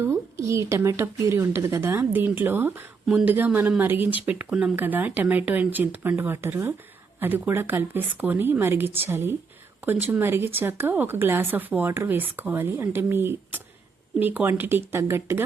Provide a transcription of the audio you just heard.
ఈ tomato puree ఉంటుంది కదా, దీంట్లో ముందుగా మనం మరిగించి పెట్టుకున్నాం కదా టమాటో అండ్ చింతపండు వాటరు, అది కూడా కలిపేసుకొని మరిగించాలి. కొంచెం మరిగించాక ఒక glass of water వేసుకోవాలి. అంటే మీ క్వాంటిటీకి తగ్గట్టుగా.